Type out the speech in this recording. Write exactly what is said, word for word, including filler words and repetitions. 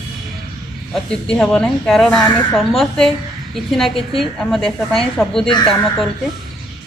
ଅତ୍ୟୁକ୍ତି ହେବ ନାହିଁ, କାରଣ ଆମେ ସମସ୍ତେ କିଛି ନା କିଛି ଆମ ଦେଶ ପାଇଁ ସବୁଦିନ କାମ କରୁଛେ।